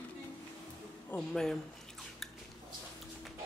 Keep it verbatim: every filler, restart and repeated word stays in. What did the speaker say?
Oh man.